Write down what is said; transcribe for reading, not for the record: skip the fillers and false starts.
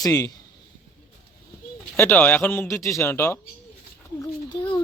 এটা এখন মুখ দিচ্ছিস কেন?